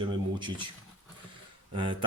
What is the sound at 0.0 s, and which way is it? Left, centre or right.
Speech, centre.